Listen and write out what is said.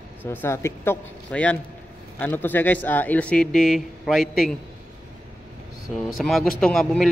So sa TikTok. So ayan. Ano to siya guys, LCD writing. So sa mga gusto nga bumili.